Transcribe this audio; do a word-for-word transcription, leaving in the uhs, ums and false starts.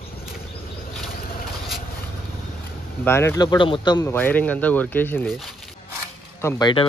బ్యానెట్లో కూడా మొత్తం వైరింగ్ అంతా కొరికేసింది, మొత్తం బయట.